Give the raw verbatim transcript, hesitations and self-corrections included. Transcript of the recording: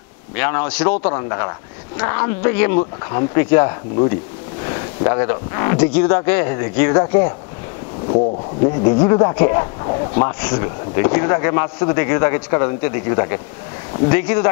いや、あの素人なんだから完璧完璧は無理だけど、できるだけできるだけこうね、できるだけまっすぐ、できるだけまっすぐ、できるだけ力抜いて、できるだけできるだけ。